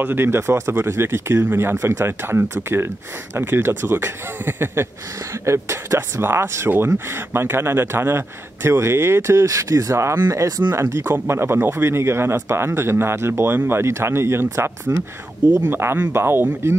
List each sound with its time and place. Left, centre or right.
0.0 s speech: right
5.4 s speech: right